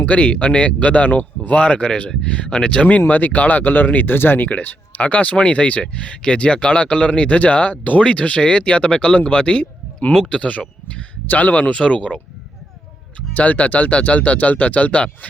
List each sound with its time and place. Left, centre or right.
0.2 s speech: left
1.6 s speech: left
2.8 s speech: left
4.9 s speech: left
11.3 s speech: left
11.7 s speech: left
13.3 s speech: left